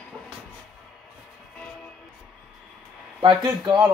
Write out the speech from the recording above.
But good God.